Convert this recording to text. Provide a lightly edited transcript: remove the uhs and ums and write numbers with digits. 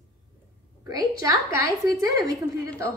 Great job, guys. We did it. We completed the